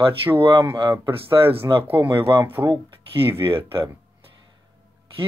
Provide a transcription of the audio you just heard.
Хочу вам представить знакомый вам фрукт киви это.